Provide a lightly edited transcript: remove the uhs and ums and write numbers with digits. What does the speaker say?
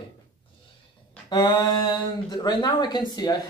And right now I can see I